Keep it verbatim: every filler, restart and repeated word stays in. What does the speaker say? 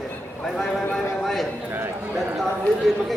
ไวไวไวไวไวไว เดินตอนยืนยืนมาใก